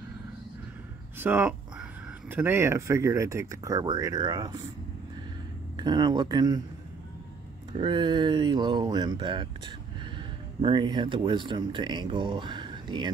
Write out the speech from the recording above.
So today I figured I'd take the carburetor off. Kind of looking pretty low impact. Murray had the wisdom to angle the